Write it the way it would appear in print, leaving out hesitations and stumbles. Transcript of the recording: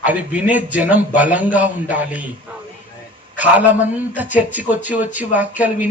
అది వినే జనం బలంగా ఉండాలి. కాలమంతా చర్చికి వచ్చి వచ్చి వాక్యాలు విని.